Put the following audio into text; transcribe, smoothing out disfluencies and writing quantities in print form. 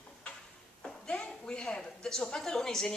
Then we have, so Pantalone is an